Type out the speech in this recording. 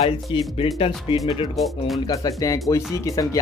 की built-in speed metre को on कर सकते हैं। कोई सी किस्म की।